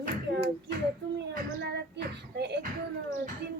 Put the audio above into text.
की तुम्ही म्हणालात की 1, 2, 3.